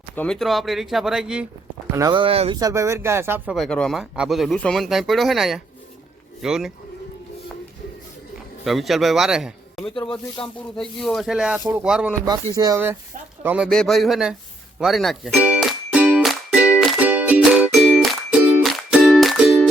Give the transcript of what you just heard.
તો મિત્રો, આપણી રિક્ષા ભરાઈ ગઈ અને હવે વિશાલભાઈ વેરગા સાફ સફાઈ કરવામાં. આ બધો ડૂસો મન ત્યાં પડ્યો છે ને અહીંયા, જોવું ને. તો વિશાલભાઈ વારે છે. મિત્રો, બધું કામ પૂરું થઈ ગયું. હવે છેલ્લે આ થોડુંક વારવાનું જ બાકી છે. હવે તો અમે બે ભાઈ છે ને વારી નાખીએ.